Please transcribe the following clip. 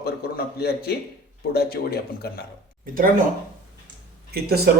वापर करून आपली आजची पुडाची वडी आपण करणार आहोत. मित्रांनो, इथं सर्व.